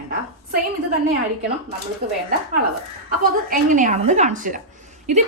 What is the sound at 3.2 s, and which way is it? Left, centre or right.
A woman's voice, right.